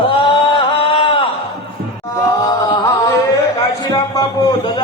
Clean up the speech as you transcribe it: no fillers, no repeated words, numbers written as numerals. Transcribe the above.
Kashiram Bapu.